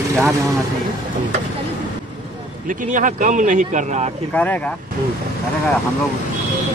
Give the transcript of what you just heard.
यहाँ भी होना चाहिए। लेकिन यहाँ कम नहीं कर रहा, आखिर करेगा, करेगा हम लोग।